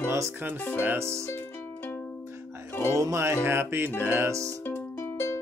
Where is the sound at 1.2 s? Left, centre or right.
Left.